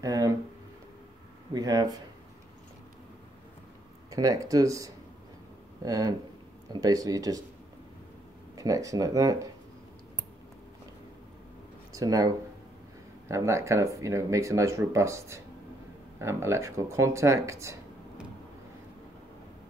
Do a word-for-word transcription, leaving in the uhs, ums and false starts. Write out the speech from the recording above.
Um, we have connectors, and, and basically it just connects in like that. So now um, that kind of, you know, makes a nice robust um, electrical contact.